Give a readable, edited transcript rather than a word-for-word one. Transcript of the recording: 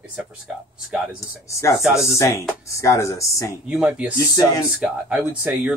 Except for Scott. Scott is a saint. Scott's a saint. Scott is a saint. You might be a sub-Scott. I would say you're